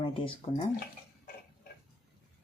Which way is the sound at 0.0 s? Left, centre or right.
Left.